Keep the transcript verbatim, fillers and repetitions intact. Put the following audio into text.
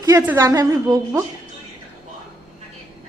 কি আছে জানে আমি বকবো।